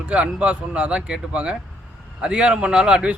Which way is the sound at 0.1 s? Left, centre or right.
Centre.